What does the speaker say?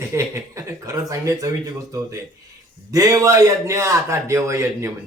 खरं सांगणे चवीची गोष्ट होते. देवयज्ञ, आता देवयज्ञ म्हणजे.